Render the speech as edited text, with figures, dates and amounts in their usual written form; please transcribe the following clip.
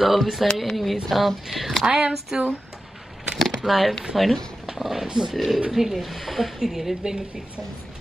बिस्तारै। Anyways, I am still live, होइन? कति धेरै बेनिफिट छ।